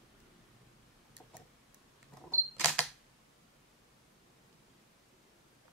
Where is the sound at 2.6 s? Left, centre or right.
Centre.